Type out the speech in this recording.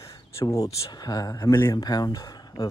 towards £1 million of